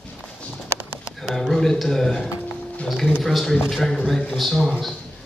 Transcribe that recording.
And I wrote it, I was getting frustrated trying to write new songs.